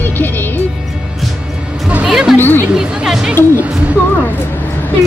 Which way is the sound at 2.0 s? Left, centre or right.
Centre.